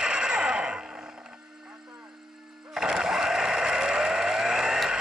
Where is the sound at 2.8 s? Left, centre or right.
Centre.